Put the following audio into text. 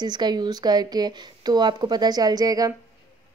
का यूज़ करके, तो आपको पता चल जाएगा।